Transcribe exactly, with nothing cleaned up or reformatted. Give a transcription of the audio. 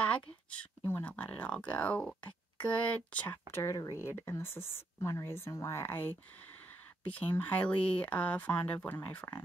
Baggage. You wanna let it all go. A good chapter to read, and this is one reason why I became highly uh, fond of one of my friends.